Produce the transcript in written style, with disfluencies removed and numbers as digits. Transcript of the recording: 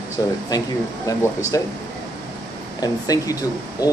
So thank you, Lamblock Estate. And thank you to all